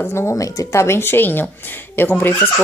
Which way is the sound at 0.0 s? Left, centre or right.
Left.